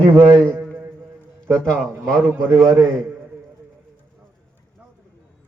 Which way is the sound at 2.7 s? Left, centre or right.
Right.